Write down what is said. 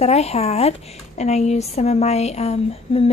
That I had, and I used some of my